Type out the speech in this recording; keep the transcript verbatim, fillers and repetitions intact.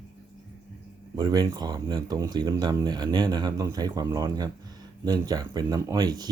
บริเวณขอบเนี่ยตรงสีดำๆเนี่ยอันเนี้ยนะครับต้องใช้ความร้อนครับ เนื่องจากเป็นน้ำอ้อย